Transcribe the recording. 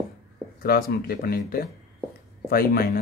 Cross multiply பண்ணிக்கிட்டு 5 minus.